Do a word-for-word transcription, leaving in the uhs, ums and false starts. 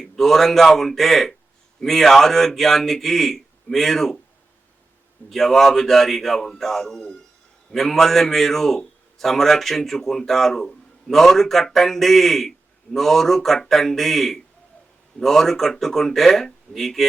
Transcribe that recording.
దూరంగా ఉంటే మీ ఆరోగ్యానికి మీరు జవాబుదారీగా ఉంటారు. మిమ్మల్ని మీరు సంరక్షించుకుంటారు. నోరు కట్టండి, నోరు కట్టండి. నోరు కట్టుకుంటే నీకే.